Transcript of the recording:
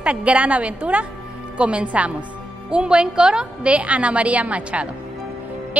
Esta gran aventura comenzamos. Un buen coro de Ana María Machado.